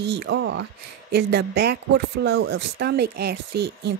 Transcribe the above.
GER, is the backward flow of stomach acid into